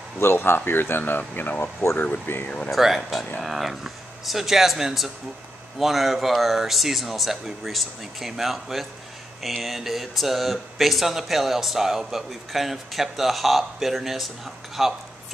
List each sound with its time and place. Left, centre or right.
0.2 s speech: left
2.7 s speech: centre